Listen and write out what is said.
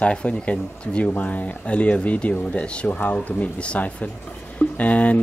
Siphon. You can view my earlier video that show how to make the siphon. And